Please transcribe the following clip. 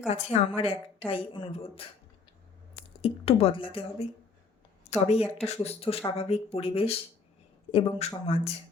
কাছে আমার একটাই অনুরোধ, একটু বদলাতে হবে, তবেই একটা সুস্থ স্বাভাবিক পরিবেশ এবং সমাজ।